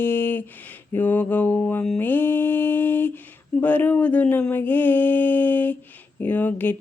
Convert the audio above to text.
ಯೋಗವು ಒಮ್ಮೆ ಬರುವುದು ನಮಗೆ. ಯೋಗ್ಯತೆ.